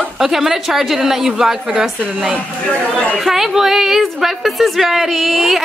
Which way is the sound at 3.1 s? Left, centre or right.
Centre.